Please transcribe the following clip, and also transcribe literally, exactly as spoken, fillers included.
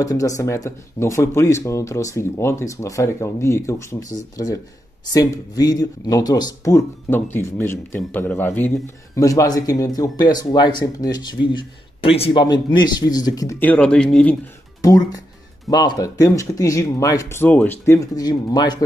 Temos essa meta. Não foi por isso que eu não trouxe vídeo ontem, segunda-feira, que é um dia que eu costumo trazer sempre vídeo. Não trouxe porque não tive mesmo tempo para gravar vídeo, mas basicamente eu peço o like sempre nestes vídeos, principalmente nestes vídeos aqui de Euro dois mil e vinte, porque, malta, temos que atingir mais pessoas, temos que atingir mais.